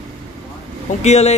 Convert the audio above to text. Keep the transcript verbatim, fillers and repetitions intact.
Hôm kia lên.